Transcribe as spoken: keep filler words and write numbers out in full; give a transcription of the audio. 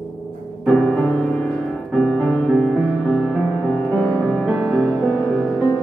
(no speech)